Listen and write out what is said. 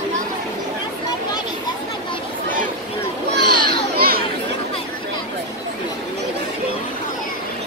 That's my buddy. That's my buddy.